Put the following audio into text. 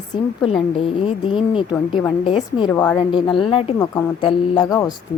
Simple అండి. దీన్ని 21 days మీరు వాడండి, నల్లటి ముఖము తెల్లగా వస్తుంది.